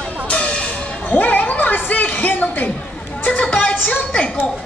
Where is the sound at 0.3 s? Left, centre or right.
Left.